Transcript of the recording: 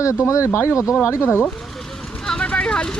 তোমাদের বাড়ি কোথায়? তোমার বাড়ি কোথায় গো? আমার বাড়ি।